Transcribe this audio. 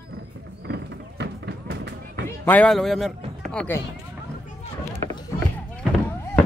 Ahí va, lo voy a mirar. Ok.